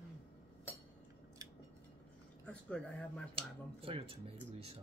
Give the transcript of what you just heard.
That's good. I have my 5. I'm full. It's like a tomatoey sauce.